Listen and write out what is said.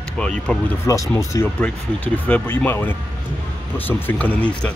Well, you probably would have lost most of your brake fluid, to be fair, but you might want to put something underneath that.